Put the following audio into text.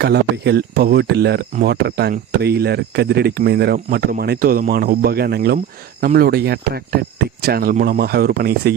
கலப்பைகள், power tiller, water tank, trailer, கதிரடிக்கும் இயந்திரம் மற்றும் அனைத்து விதமான உபகரணங்களும் நம்மளுடைய tractor tech channel மூலமாக விற்பனை செய்ய.